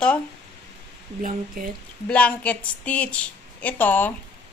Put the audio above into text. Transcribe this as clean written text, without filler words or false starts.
To? Blanket. Blanket stitch. Ito.